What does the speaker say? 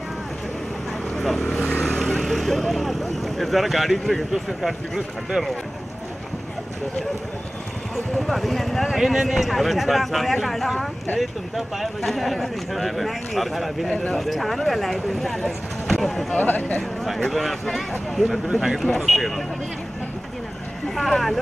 हे जरा गाडी इकडे घेतोस का? कारण तिकडे खड्डा राव. खूप खूप अभिनंदन. नाही, नाही, नाही. छान छान रांगोळ्या काढा. तुमचा पाय नाही, नाही, नाही, फार छान. छान कला आहे तुमच्याकडे. सांगितलं नाही असं, नाही तुम्ही सांगितलं नसतं येणार. हा, आलो.